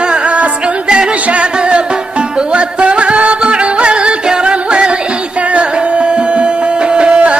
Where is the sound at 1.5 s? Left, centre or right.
Right.